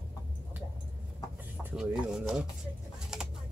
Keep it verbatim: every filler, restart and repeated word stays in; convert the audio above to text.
Just two of these ones, huh?